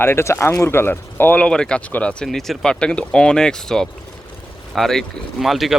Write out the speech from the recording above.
আর এটা হচ্ছে আঙ্গুর কালার, অল ওভারে কাজ করা আছে। নিচের পার্টটা কিন্তু অনেক সফট। আর এই মাল্টি।